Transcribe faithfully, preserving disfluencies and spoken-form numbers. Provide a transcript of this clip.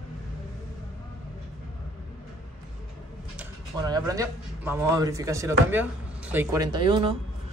Bueno, ya prendió. Vamos a verificar si lo cambió. seis cuarenta y uno.